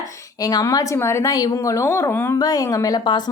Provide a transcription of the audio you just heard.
எங்கள் அம்மாச்சி மாதிரி தான் இவங்களும் ரொம்ப எங்கள் மேலே பாசம்.